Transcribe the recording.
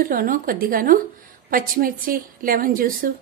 ఇందులోనూ కొద్దిగాను పచ్చిమిర్చి, lemon juice.